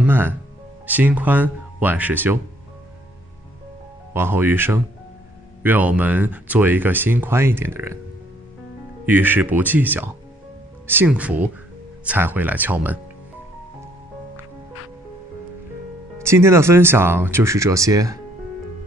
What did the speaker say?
漫，心宽万事休。往后余生，愿我们做一个心宽一点的人，遇事不计较，幸福才会来敲门。今天的分享就是这些。